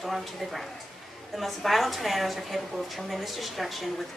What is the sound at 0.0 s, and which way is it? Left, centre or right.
A woman's voice, centre.